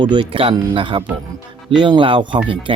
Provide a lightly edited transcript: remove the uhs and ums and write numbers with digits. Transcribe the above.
ด้วยกันนะครับผมเรื่องราวความแข็งแกร่ง